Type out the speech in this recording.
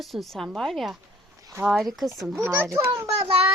Sen var ya, harikasın, Bu da harika. tombala.